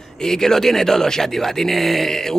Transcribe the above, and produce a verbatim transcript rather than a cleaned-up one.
Y que lo tiene todo Xàtiva, tiene.